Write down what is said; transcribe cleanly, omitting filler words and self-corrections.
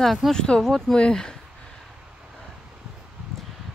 Так, ну что, вот мы.